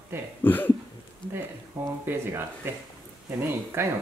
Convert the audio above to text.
て、でホームページがあって、で年1回の。